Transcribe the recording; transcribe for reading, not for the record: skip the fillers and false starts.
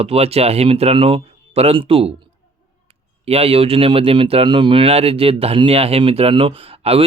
महत्त्वाचे आहे मित्रांनो. परंतु या योजनेमध्ये मित्रांनो, मिळणारे जे धान्य आहे मित्रांनो, अवैध.